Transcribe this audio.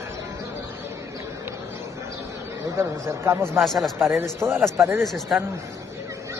Ahorita nos acercamos más a las paredes. Todas las paredes están.